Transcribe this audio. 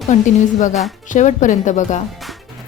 Continuous बघा, शेवटपर्यंत बघा.